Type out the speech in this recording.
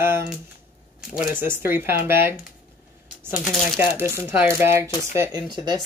What is this, 3-pound bag? Something like that. This entire bag just fit into this.